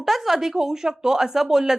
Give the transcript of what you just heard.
अधिक होऊ शकतो असं बोललं.